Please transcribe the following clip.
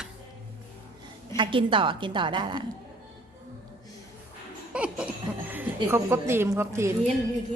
อ่ะกินต่อกินต่อได้ละ ครบทีมครบทีม กินพี่